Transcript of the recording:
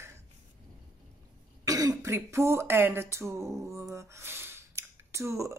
Pre-poo and to.